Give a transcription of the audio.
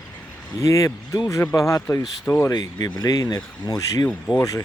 Є дуже багато історій біблійних мужів Божих.